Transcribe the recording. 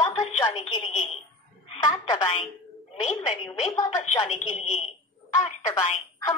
वापस जाने के लिए 7 दबाएं। मेन मेन्यू में वापस जाने के लिए 8 दबाएं। हम।